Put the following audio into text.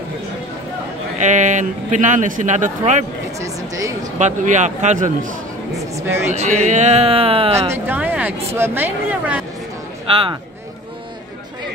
And Penan is another tribe. It is indeed. But we are cousins. This is very true. Yeah. And the Dayaks were mainly around. They were a